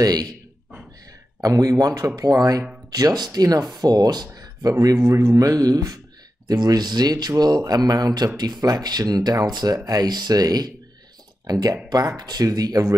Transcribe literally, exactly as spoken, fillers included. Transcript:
And we want to apply just enough force that we remove the residual amount of deflection delta A C and get back to the original.